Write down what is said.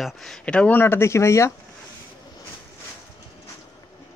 এটা ওড়নাটা দেখি ভাইয়া।